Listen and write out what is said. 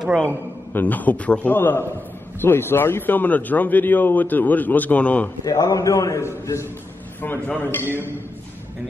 Pro. No, bro. Hold up. Wait, so are you filming a drum video with the what's going on? Yeah, all I'm doing is just from a drummer's view. And